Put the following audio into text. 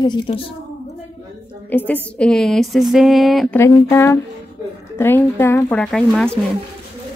Este es de 30, 30, por acá hay más, miren.